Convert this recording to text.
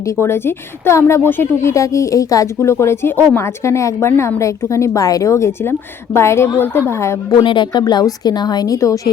করেছি। তো আমরা বসে টুকিটাকি এই কাজগুলো করেছি। ও মাঝখানে একবার না আমরা একটুখানি বাইরেও গেছিলাম। বাইরে বলতে বোনের একটা ব্লাউজ কেনা হয়নি, তো সেই।